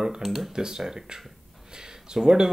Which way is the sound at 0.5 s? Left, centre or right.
Right.